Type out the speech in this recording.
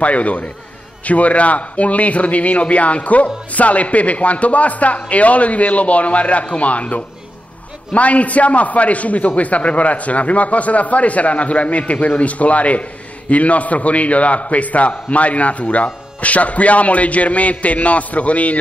Paio d'ore. Ci vorrà un litro di vino bianco, sale e pepe quanto basta e olio di vello buono, ma raccomando. Ma iniziamo a fare subito questa preparazione. La prima cosa da fare sarà naturalmente quello di scolare il nostro coniglio da questa marinatura. Sciacquiamo leggermente il nostro coniglio.